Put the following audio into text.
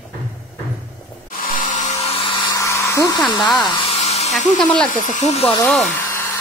খুব ঠান্ডা। এখন কেমন লাগতেছে? খুব গরম।